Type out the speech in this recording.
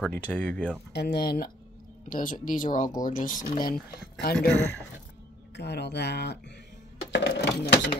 Pretty too, yep. And then these are all gorgeous. And then under, got all that. And those are